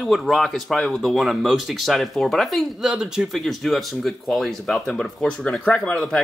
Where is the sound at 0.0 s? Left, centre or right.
Centre.